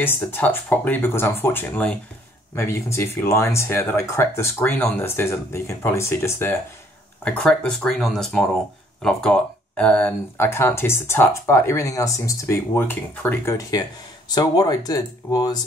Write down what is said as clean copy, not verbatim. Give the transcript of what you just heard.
Test the touch properly because unfortunately, maybe you can see a few lines here that I cracked the screen on this. You can probably see just there. I cracked the screen on this model that I've got and I can't test the touch, but everything else seems to be working pretty good here. So what I did was